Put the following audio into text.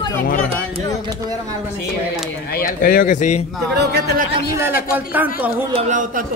Yo digo que tuvieron algo en la escuela. Yo digo que sí. Yo creo que esta es la Camila de la cual tanto a Julio ha hablado tanto.